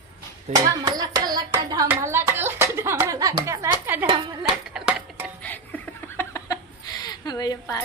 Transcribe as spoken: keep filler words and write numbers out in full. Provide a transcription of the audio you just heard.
तो ढमलक luck ढमलक luck ढमलक luck ढमलक luck. भैया।